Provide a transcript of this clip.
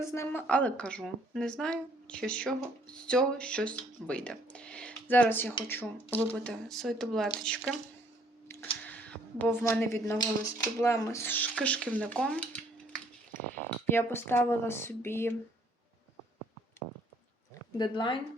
З ними, але кажу, не знаю, чи з цього щось вийде. Зараз я хочу випити свої таблеточки, бо в мене відновились проблеми з кишківником. Я поставила собі дедлайн.